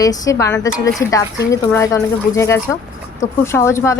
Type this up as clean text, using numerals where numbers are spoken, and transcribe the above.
এসেছি, বানাতে চলেছি ডাব চিংড়ি। তোমরা হয়তো অনেকে বুঝে গেছো। তো খুব সহজভাবে।